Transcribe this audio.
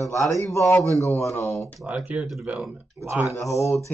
A lot of evolving going on. A lot of character development. Between the whole team.